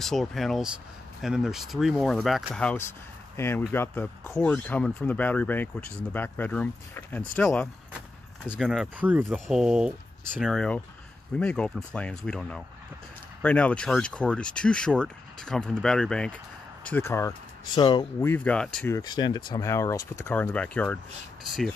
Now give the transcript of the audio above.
Solar panels, and then there's three more in the back of the house, and we've got the cord coming from the battery bank, which is in the back bedroom, and Stella is going to approve the whole scenario. We may go up in flames, we don't know. But right now the charge cord is too short to come from the battery bank to the car, so we've got to extend it somehow or else put the car in the backyard to see if